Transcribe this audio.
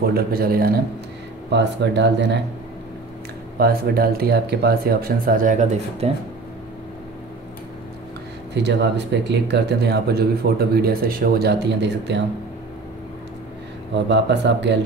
Folder पे चले जाना है, पासवर्ड डाल देना है। पासवर्ड डालते ही आपके पास ये ऑप्शन आ जाएगा, देख सकते हैं। फिर जब आप इस पर क्लिक करते हैं तो यहाँ पर जो भी फ़ोटो वीडियो से शो हो जाती हैं, देख सकते हैं आप। और वापस आप गैलरी।